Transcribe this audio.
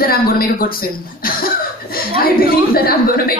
That I'm going to make a good film. I believe that I'm going to make